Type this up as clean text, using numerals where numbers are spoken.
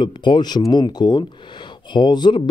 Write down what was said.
Qolishi mumkin. Hozir.